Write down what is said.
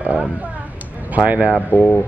Pineapple.